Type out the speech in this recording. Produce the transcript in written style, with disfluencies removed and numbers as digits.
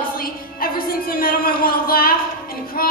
Ever since I met him, I want to laugh and cry.